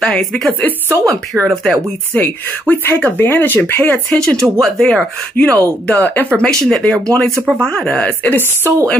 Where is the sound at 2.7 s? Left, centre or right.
Left.